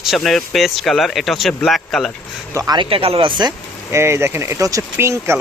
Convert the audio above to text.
হচ্ছে আপনার paste colour, এটা হচ্ছে ব্ল্যাক কালার। তো আরেকটা কালার আছে, এই দেখেন, এটা হচ্ছে পিঙ্ক কালার।